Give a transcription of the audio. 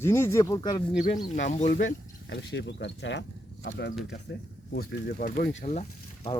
যিনি যে প্রকার নেবেন নাম বলবেন, আমি সেই প্রকার চারা আপনাদের কাছে পৌঁছে দিতে পারবো ইনশাল্লাহ। ভালো।